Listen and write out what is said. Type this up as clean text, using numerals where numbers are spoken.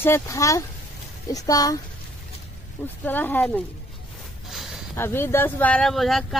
से था इसका उस तरह है नहीं। अभी 10-12 बोझा।